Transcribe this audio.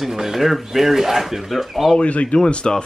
They're very active. They're always like doing stuff.